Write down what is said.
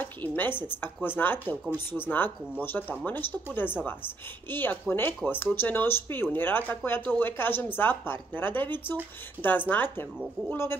I mesec, ako znate u kom su znaku, možda tamo nešto bude za vas. I ako neko slučajno špijunira, kako ja to uvek kažem, za partnera devicu, da znate, mogu uloge.